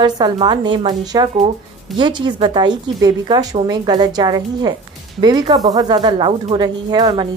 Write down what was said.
सलमान ने मनीषा को ये चीज़ बताई कि बेबिका शो में गलत जा रही है, बेबिका बहुत ज़्यादा लाउड हो रही है और